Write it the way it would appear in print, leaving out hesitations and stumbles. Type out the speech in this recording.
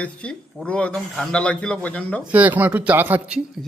এসেছি, পুরো একদম ঠান্ডা লাগছিল প্রচন্ড। সে এখন একটু চা খাচ্ছি।